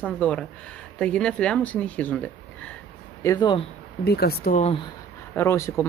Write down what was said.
Σαν δώρα. Τα γενέθλιά μου συνεχίζονται. Εδώ μπήκα στο ρώσικο.